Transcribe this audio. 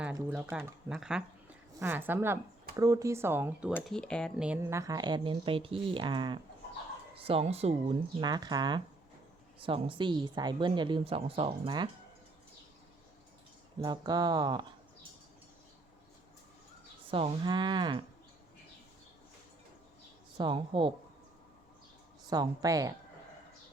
ดูแล้วกันนะคะ สำหรับรูดที่ 2 ตัวที่แอดเน้นนะคะ แอดเน้นไปที่20นะคะ24 สายเบิ้ลอย่าลืม 22 นะ แล้วก็ 25 26 28